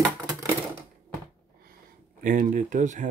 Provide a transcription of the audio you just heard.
And it does have